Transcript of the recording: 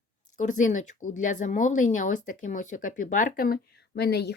корзиночку для замовлення ось такими ось капібарками. У мене їх